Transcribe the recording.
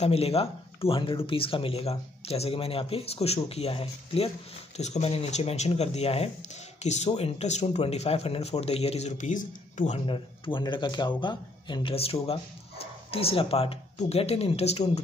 मिलेगा? 200 रुपीज़ का मिलेगा, जैसे कि मैंने यहाँ पे इसको शो किया है। क्लियर? तो इसको मैंने नीचे मेंशन कर दिया है कि so interest on 2500 for the year is ₹200। 200 का क्या होगा? इंटरेस्ट होगा। तीसरा part, to get an interest on